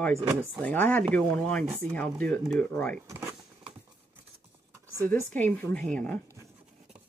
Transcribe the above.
In this thing. I had to go online to see how to do it and do it right. So this came from Hannah.